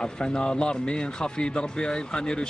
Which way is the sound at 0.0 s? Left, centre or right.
Left.